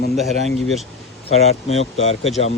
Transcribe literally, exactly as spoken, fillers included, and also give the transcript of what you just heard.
Herhangi bir karartma yoktu. Arka cam.